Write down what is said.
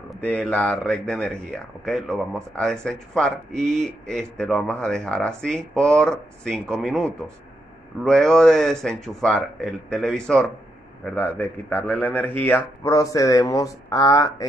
de la red de energía, ¿ok? Lo vamos a desenchufar y lo vamos a dejar así por 5 minutos. Luego de desenchufar el televisor, ¿verdad? De quitarle la energía, procedemos a